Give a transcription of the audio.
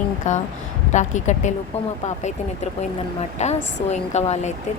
ఇంకా రాఖీ కట్టేలోపు మా పాప అయితే నిద్రపోయిందనమాట. సో ఇంకా వాళ్ళైతే.